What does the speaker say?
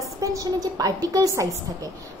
সাসপেনশনে যে particle size থাকে।